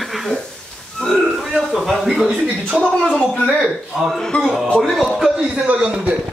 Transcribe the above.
뚫렸어. 그러니까 이 새끼 이렇게 쳐다보면서 먹길래 그리고 걸리면 어떡하지 이 생각이었는데.